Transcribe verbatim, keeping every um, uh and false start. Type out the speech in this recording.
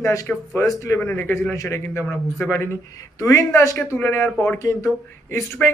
দাসকে ফার্স্ট ইলেভেনে রেখেছিলেন সেটা কিন্তু আমরা বুঝতে পারিনি। তুহিন দাসকে তুলে নেওয়ার পর কিন্তু ইস্ট।